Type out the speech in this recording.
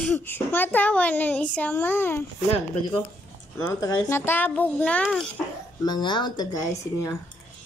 Matawa na isa ma. Na, bagi ko. Mga ta guys. Natabog na. Mga unta guys ini ah.